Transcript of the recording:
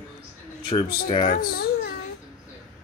Trib Stats.